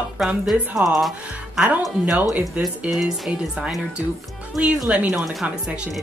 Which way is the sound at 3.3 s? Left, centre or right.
Centre.